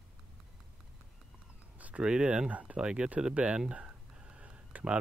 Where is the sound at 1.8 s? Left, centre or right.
Right.